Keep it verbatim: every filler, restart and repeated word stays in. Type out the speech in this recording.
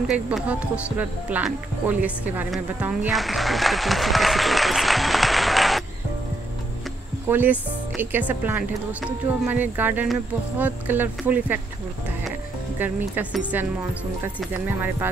का एक बहुत खूबसूरत प्लांट कोलियस के बारे में बताऊंगी, आप उसको कटिंग से कैसे ग्रो कर सकते हैं। कोलियस एक ऐसा प्लांट है दोस्तों जो हमारे गार्डन में बहुत कलरफुल इफेक्ट छोड़ता है। गर्मी का सीज़न, मानसून का सीज़न में हमारे पास।